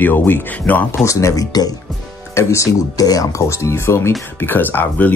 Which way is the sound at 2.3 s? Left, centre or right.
Left.